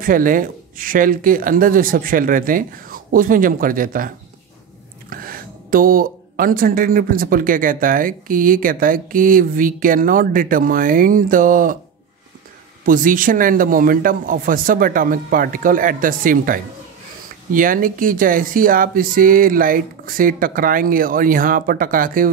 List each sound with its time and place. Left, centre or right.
0.0 s speech: right
5.1 s speech: right
12.8 s speech: right